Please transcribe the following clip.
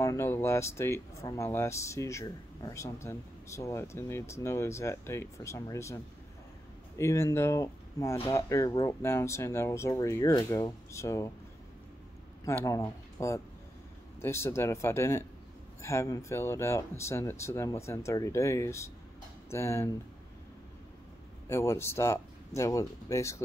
Want to know the last date for my last seizure or something. So like they need to know the exact date for some reason. Even though my doctor wrote down saying that was over a year ago, so I don't know. But they said that if I didn't have him fill it out and send it to them within 30 days, then it would stop. That would basically.